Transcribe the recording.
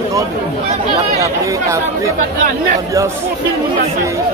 N ap raple avèk anbyans se.